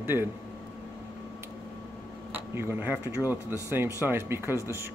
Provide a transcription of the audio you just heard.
Did. You're going to have to drill it to the same size because the